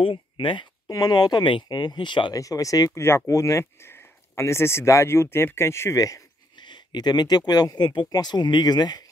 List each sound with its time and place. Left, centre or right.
0.8 s speech: left
2.3 s speech: left
3.0 s speech: left
3.3 s speech: left
3.8 s speech: left
6.5 s speech: left